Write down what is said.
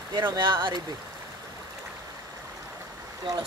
Jenom já a ryby. Ty ale.